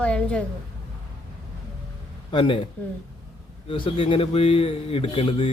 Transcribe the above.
പോയാലും ചോദിക്കും. അന്നെ ദിവസമൊക്കെ എങ്ങനെ പോയി എടുക്കണത്?